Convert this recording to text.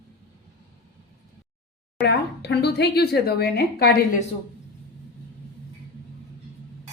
આ ઠંડુ થઈ ગયું છે તો હવે એને કાઢી લેશું.